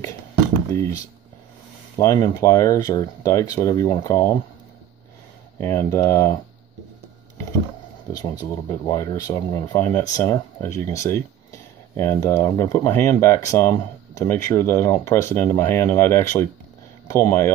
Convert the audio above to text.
These lineman pliers or dikes, whatever you want to call them. And this one's a little bit wider, so I'm going to find that center, as you can see. And I'm going to put my hand back some to make sure that I don't press it into my hand, and I'd actually pull my